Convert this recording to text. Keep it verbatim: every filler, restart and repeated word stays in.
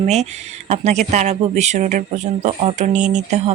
আপনাকে তারাবো বিশ্ব রোডের পর্যন্ত অটো নিয়ে নিতে হবে।